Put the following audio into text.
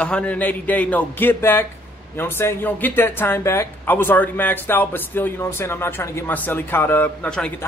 180 day no get back. You know what I'm saying? You don't get that time back. I was already maxed out, but still, you know what I'm saying? I'm not trying to get my celly caught up. I'm not trying to get the